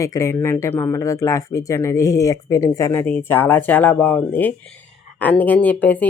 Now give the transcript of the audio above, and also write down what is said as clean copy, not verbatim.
ఇక్కడ ఏంటంటే మామూలుగా గ్లాస్ బ్రిడ్జ్ అనేది ఎక్స్పీరియన్స్ అనేది చాలా చాలా బాగుంది. అందుకని చెప్పేసి.